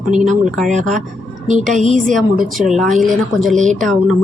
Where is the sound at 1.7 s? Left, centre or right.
Right.